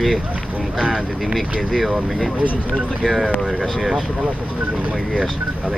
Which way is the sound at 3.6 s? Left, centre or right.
Centre.